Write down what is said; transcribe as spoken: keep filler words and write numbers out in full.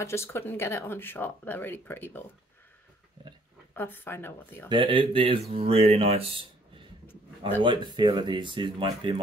I just couldn't get it on shot. They're really pretty though. Yeah. I'll find out what they are. It, it is really nice. I like the feel of these. These might be my